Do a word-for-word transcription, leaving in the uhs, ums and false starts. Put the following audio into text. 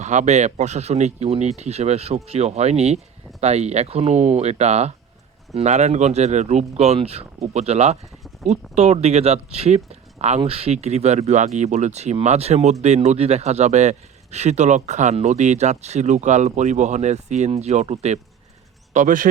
ভাবে প্রশাসনিক ইউনিট হিসেবে সক্রিয় হয়নি, তাই এখনও এটা নারায়ণগঞ্জের রূপগঞ্জ উপজেলা। উত্তর দিকে যাচ্ছি, আংশিক রিভার ভিউ আগিয়ে বলেছি, মাঝে মধ্যে নদী দেখা যাবে, শীতলক্ষ্যা নদী। যাচ্ছি লোকাল পরিবহনে সিএনজি অটোতে। তবে সেই।